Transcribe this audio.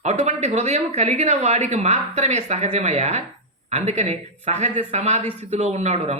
అటువంటి హృదయం కలిగిన వాడికి మాత్రమే సహజమయ్యా. అందుకని సహజ సమాధి స్థితిలో ఉన్నాడు.